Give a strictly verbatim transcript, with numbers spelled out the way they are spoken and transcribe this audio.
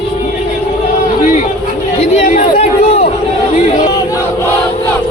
দিদি, একটু।